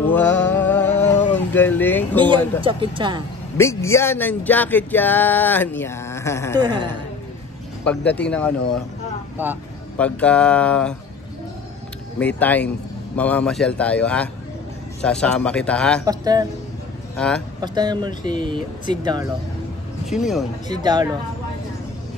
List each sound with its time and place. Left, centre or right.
0.0 s a sound: centre
2.6 s speech: centre
3.5 s speech: centre
6.6 s speech: centre
7.8 s a man's voice: centre
12.2 s a man's voice: centre
16.1 s speech: centre
17.6 s speech: centre
20.1 s a man's voice: centre
20.6 s speech: centre